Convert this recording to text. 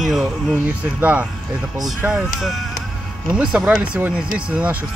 Ну, не всегда это получается. Но мы собрались сегодня здесь из-за наших.